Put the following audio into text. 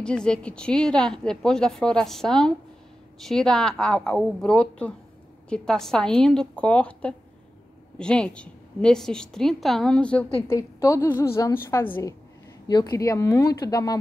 Dizer que tira, depois da floração, tira o broto que tá saindo, corta. Gente, nesses 30 anos eu tentei todos os anos fazer. E eu queria muito dar uma